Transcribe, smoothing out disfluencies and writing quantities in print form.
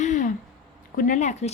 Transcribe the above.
คุณนั่นแหละคือ